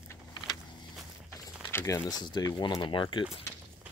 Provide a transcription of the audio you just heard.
Again, this is day one on the market.